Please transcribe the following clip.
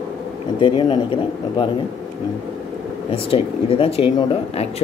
தெரியும்னு நினைக்கிறேன். பாருங்கள், எஸ் டைப். இதுதான் செயினோட ஆக்சுவல்.